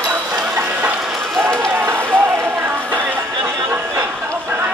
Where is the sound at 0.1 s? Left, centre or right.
Centre.